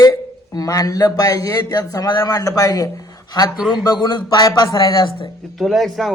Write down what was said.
मानलं पाहिजे, त्यात समाधान मानलं पाहिजे. हातरून बघूनच पाय पसरायचं असतं. तुला एक सांग.